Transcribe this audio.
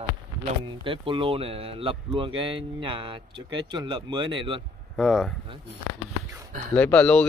Lồng cái polo này lập luôn cái nhà, cái chuồng lợn mới này luôn. Đấy. Lấy polo.